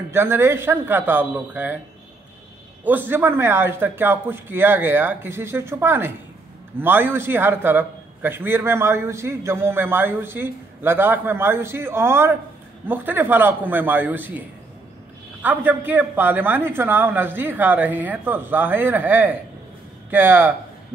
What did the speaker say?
Generation का ताल्लुक़ है, उस ज़िमन में आज तक क्या कुछ किया गया किसी से छुपा नहीं। मायूसी हर तरफ, कश्मीर में मायूसी, जम्मू में मायूसी, लद्दाख में मायूसी और मुख्तलिफ इलाकों में मायूसी है। अब जबकि पार्लिमानी चुनाव नज़दीक आ रहे हैं तो ज़ाहिर है कि।